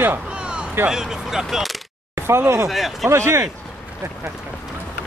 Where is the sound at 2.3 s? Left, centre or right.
Right.